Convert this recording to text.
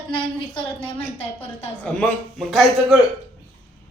नाही, हे करत नाही म्हणताय परत अजून. मग मग खायचं कळ.